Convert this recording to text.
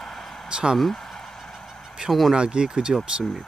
참 평온하기 그지없습니다.